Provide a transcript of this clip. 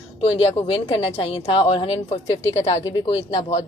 तो इंडिया को विन करना चाहिए था और 150 का टारगेट भी कोई इतना बहुत।